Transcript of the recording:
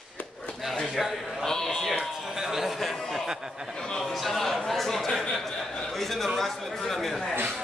He's here. He's in the wrestling tournament.